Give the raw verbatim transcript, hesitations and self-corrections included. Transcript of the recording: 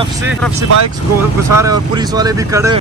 से तरफ से बाइक घुसा रहे और पुलिस वाले भी खड़े।